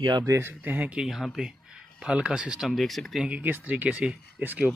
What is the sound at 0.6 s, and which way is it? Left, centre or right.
Speech, centre.